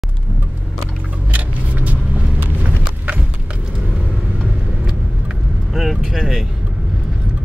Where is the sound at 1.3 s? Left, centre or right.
Right.